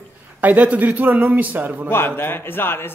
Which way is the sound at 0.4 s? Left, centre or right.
Right.